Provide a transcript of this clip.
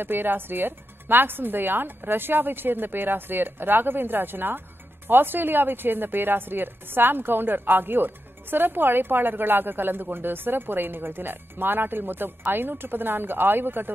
பேராசிரியர் மாக்சிம் தயான், ரஷ்யாவைச் சேர்ந்த பேராசிரியர் ராகவேந்திரா ஜனா, ஆஸ்திரேலியாவைச் சேர்ந்த பேராசிரியர் சாம் கவுண்டர் ஆகியோர் சிறப்பு அழைப்பாளர்களாக கலந்து கொண்டு சிறப்புரை நிகழ்த்தினர். மாநாட்டில் மொத்தம் 514 ஆய்வுக்.